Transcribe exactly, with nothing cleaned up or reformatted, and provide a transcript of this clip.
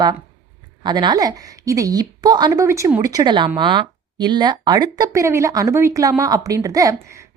அதனால இதை இப்போ அனுபவிச்சு முடிச்சிடலாமா, இல்ல அடுத்த பிறவில அனுபவிக்கலாமா அப்படின்றத.